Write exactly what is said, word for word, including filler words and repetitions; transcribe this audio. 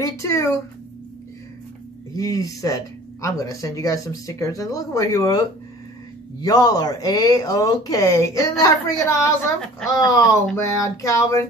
Two. He said, I'm gonna send you guys some stickers. And look at what he wrote. Y'all are A-okay. Isn't that freaking awesome? Oh, man, Calvin.